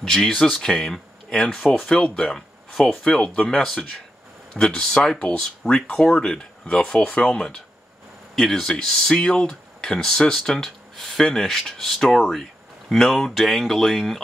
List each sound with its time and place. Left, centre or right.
0.0 s speech: centre